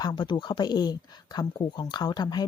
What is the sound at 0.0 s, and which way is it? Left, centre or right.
Speech, left.